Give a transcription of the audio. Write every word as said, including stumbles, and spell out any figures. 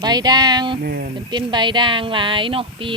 ใบด่าง แม่น มันเป็นใบด่างหลายเนาะปี